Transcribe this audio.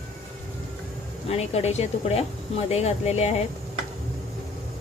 आणि कडेच्या तुकड्या मध्ये घातलेल्या आहेत.